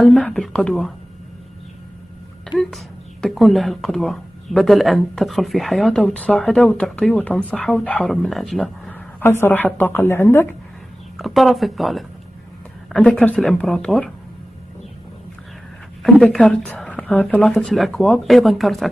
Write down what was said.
علمه بالقدوة، أنت تكون له القدوة بدل أن تدخل في حياته وتساعده وتعطيه وتنصحه وتحارب من أجله. هاي صراحة الطاقة اللي عندك. الطرف الثالث عندك كرت الإمبراطور، عندك كرت ثلاثة الأكواب، أيضا كرت.